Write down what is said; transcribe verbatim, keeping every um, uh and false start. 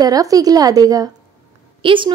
तरह पिघला देगा। इस।